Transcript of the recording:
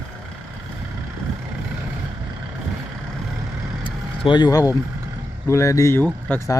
สวยอยู่ครับผม ดูแลดีอยู่รักษา